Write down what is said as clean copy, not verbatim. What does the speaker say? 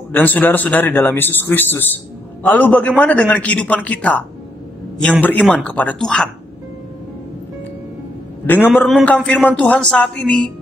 Dan saudara-saudari dalam Yesus Kristus, lalu bagaimana dengan kehidupan kita yang beriman kepada Tuhan? Dengan merenungkan firman Tuhan saat ini,